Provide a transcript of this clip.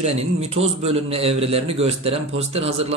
Hücrenin mitoz bölünme evrelerini gösteren poster hazırlama.